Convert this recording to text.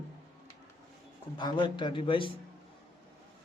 খুব ভালো একটা ডিভাইস।